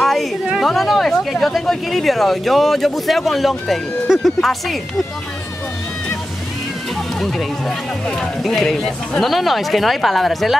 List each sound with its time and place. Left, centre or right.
0.0 s a sound: centre
0.6 s speech: centre
7.2 s speech: centre